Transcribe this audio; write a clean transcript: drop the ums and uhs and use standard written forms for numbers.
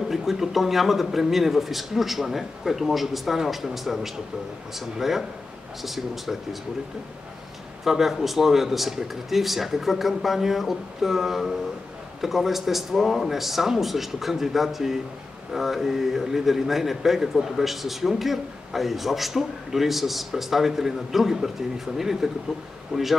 При които то няма да премине в изключване, което може да стане още на следващата асамблея, със сигурност след изборите. Това бяха условия да се прекрати всякаква кампания от такова естество, не само срещу кандидати и лидери на НП, каквото беше с Юнкер, а и изобщо, дори с представители на други партийни фамилии, тъй като унижаването